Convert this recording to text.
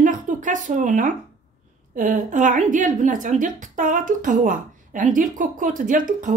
ناخذ كاسرونه. راه عندي البنات، عندي القطارات القهوة، عندي الكوكوط ديال القهوة.